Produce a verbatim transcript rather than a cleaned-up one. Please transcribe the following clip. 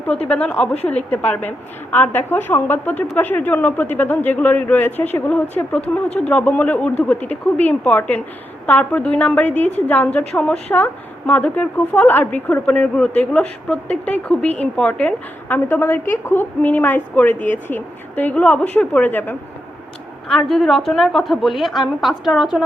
প্রতিবেদন অবশ্যই লিখতে পারবে। আর দেখো, সংবাদপত্র প্রকাশের জন্য প্রতিবেদন যেগুলো রয়েছে সেগুলো হচ্ছে, প্রথমে হচ্ছে দ্রব্যমূল্যের ঊর্ধ্বগতিটা খুবই ইম্পর্টেন্ট। তারপর দুই নম্বরে দিয়েছি যানজট সমস্যা, মাদকের কুফল আর বৃক্ষরোপণের গুরুত্ব। এগুলো প্রত্যেকটাই খুবই ইম্পর্টেন্ট, আমি তোমাদেরকে খুব মিনিমাইজ করে দিয়েছি, তো এগুলো অবশ্যই পড়ে যাবে। আর যদি রচনার কথা বলি, আমি পাঁচটা রচনা।